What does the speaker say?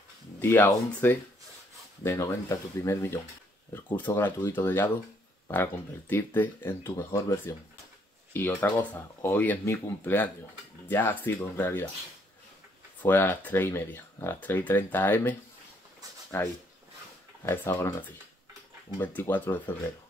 Día 11 de 90 tu primer millón. El curso gratuito de Llado para convertirte en tu mejor versión. Y otra cosa, hoy es mi cumpleaños. Ya ha sido en realidad. Fue a las 3:30, a las 3:30 am. Ahí, a esa hora nací. Un 24 de febrero.